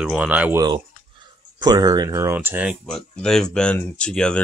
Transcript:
One, I will put her in her own tank, but they've been together.